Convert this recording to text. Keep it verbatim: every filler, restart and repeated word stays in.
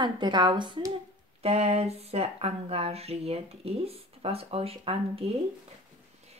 Draußen, der sehr engagiert ist, was euch angeht.